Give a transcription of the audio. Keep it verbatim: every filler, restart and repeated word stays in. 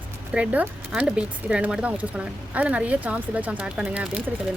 Thread and beads, இது ரெண்டு மட்டும் தான் அவங்க சூஸ் பண்ணாங்க. அதில் நிறைய சாம்ஸ், சில்வர் சாம்ஸ் ஆட் பண்ணுங்க அப்படின்னு சொல்லி சொல்லியிருந்தாங்க.